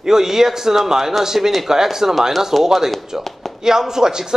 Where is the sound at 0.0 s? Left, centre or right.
Centre.